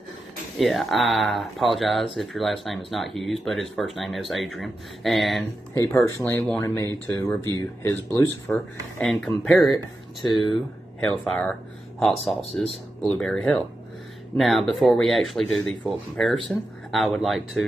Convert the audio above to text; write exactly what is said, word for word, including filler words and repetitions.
Yeah, I apologize if your last name is not Hughes, but his first name is Adrian. And he personally wanted me to review his Blucifer and compare it to Hellfire Hot Sauce's Blueberry Hell. Now, before we actually do the full comparison, I would like to